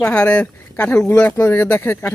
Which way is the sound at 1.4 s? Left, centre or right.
Left.